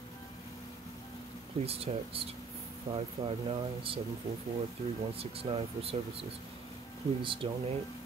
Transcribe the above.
Please text 559-744-3169 for services. Please donate.